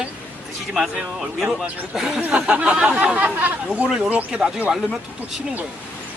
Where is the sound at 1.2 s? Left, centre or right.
Centre.